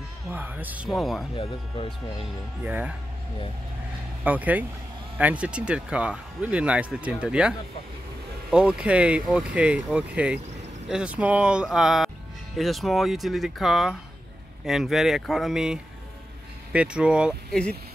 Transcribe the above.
Wow, that's a small one. Yeah, that's a very small engine. Yeah. Yeah. Okay. And it's a tinted car, really nicely tinted, yeah? Okay. It's a small utility car and very economy. Petrol. Is it?